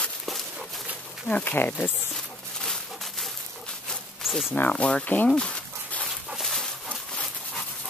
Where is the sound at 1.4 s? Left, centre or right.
Left.